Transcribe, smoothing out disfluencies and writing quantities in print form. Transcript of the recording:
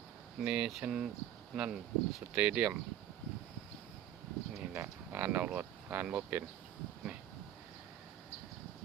เนชั่นแนลสเตเดียม นี่แหละอ่านเอารถอ่านบ่เป็น นี่